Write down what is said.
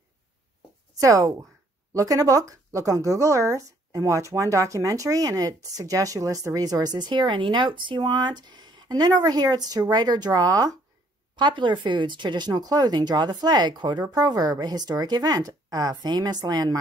So look in a book, look on Google Earth, and watch one documentary, and it suggests you list the resources here, any notes you want. And then over here, it's to write or draw popular foods, traditional clothing, draw the flag, quote or proverb, a historic event, a famous landmark.